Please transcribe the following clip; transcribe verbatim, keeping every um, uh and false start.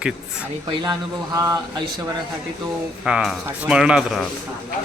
नक्कीच. आणि पहिला अनुभव हा आयुष्यभरासाठी तो हां, साठवण- स्मरणात राहतो. हा.